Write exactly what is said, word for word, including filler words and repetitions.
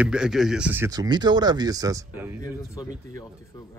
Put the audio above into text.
Ist das hier zur Miete oder wie ist das? Ja, wir sind zur Miete hier auf die Firma.